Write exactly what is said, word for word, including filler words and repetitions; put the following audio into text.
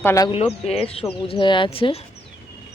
পালাগুলো বেশ সবুজ হয়ে আছে।